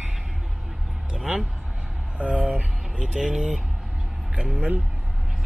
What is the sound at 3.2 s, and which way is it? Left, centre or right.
Speech, centre.